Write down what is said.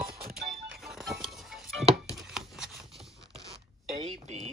A, B.